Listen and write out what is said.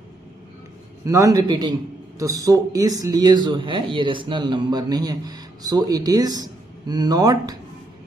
Non repeating. तो सो इसलिए जो है ये रेशनल नंबर नहीं है। So it is not.